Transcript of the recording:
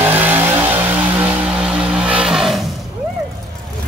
(no speech)